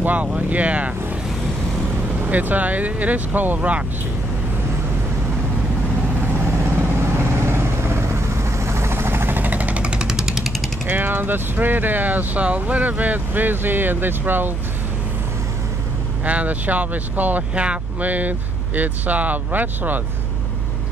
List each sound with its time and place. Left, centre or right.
0.0 s speech: right
2.2 s speech: right
6.4 s vehicle: right
9.8 s jackhammer: centre
10.9 s speech: right
16.3 s speech: right